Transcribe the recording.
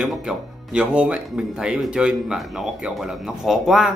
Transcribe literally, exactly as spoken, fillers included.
Nếu mà kiểu nhiều hôm ấy mình thấy mình chơi mà nó kiểu gọi là nó khó quá.